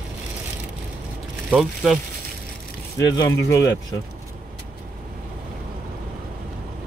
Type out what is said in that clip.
W Polsce stwierdzam dużo lepsze.